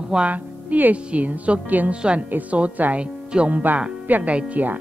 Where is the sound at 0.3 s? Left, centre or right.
Right.